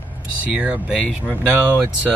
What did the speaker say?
Sierra beige. No, it's